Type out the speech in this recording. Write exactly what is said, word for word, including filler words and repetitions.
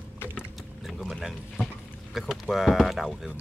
Đừng có mình ăn cái khúc đầu thì.